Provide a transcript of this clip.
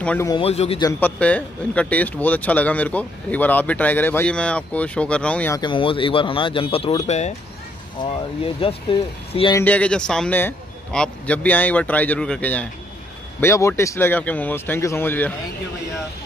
काठमांडू मोमोज जो कि जनपथ पे है, इनका टेस्ट बहुत अच्छा लगा मेरे को। एक बार आप भी ट्राई करें भाई। मैं आपको शो कर रहा हूँ यहाँ के मोमोज, एक बार आना, जनपथ रोड पे है और ये जस्ट सिया इंडिया के जस्ट सामने है। तो आप जब भी आएँ एक बार ट्राई ज़रूर करके जाएँ। भैया बहुत टेस्टी लगे आपके momos, thank you so much भैया। Thank you भैया।